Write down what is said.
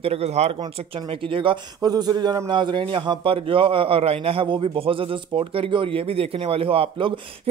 इजहार comment section में कीजिएगा। और दूसरी जानब नाज़रीन यहाँ पर जो राइना है वो भी बहुत ज़्यादा सपोर्ट करेगी और ये भी देखने वाले हो आप लोग।